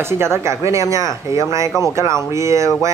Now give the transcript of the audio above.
Xin chào tất cả quý anh em nha. Thì hôm nay có một cái lòng đi que.